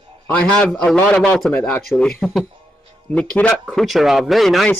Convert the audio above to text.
I have a lot of Ultimate, actually. Nikita Kucherov, very nice.